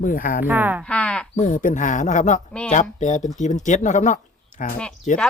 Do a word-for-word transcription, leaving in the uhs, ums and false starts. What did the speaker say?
มือหานิ้ว ค่ะ ห้า มือเป็นหาเนาะครับเนาะ แม่น จับแปลเป็นตีเป็นเจ็ดเนาะครับเนาะหา แม่ เจ็ด จับ